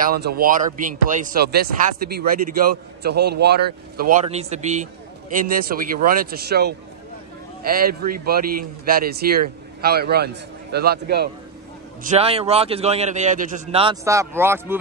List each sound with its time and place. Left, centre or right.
0.0 s speech: right
12.0 s a man's voice: right; by 14.8 s centre